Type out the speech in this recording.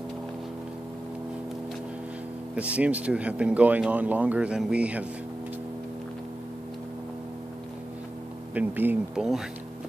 It seems to have been going on longer than we have been being born.